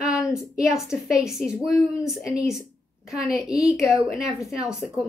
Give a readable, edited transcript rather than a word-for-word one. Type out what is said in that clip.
And he has to face his wounds and his kind of ego and everything else that comes.